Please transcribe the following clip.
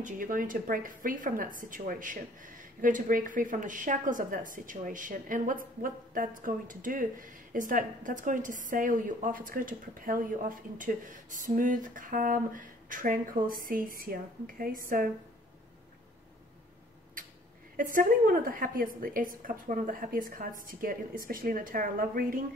You're going to break free from that situation. You're going to break free from the shackles of that situation. And what that's going to do is that that's going to sail you off. It's going to propel you off into smooth, calm, tranquil seas here. Okay, so it's definitely one of the happiest, the Ace of Cups, one of the happiest cards to get, especially in a tarot love reading.